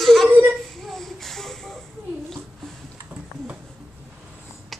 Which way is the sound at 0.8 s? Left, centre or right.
Centre.